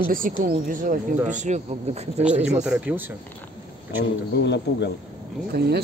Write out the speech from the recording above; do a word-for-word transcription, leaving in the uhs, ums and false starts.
Босиком убежал от него, Ну да. без шлепок. Значит, видимо, торопился. Он был напуган. Ну, Конечно.